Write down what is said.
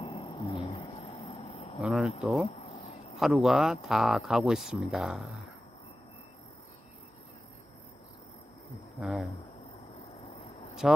오늘 또 하루가 다 가고 있습니다. 저.